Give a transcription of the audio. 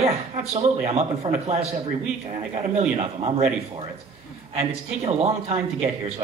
Yeah, absolutely. I'm up in front of class every week, and I got a million of them. I'm ready for it. And it's taken a long time to get here, so